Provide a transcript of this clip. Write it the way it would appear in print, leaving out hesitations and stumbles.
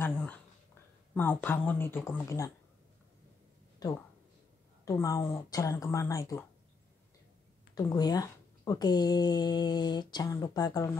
Mau bangun itu kemungkinan. Tuh mau jalan kemana itu? Tunggu ya. Oke, jangan lupa kalau.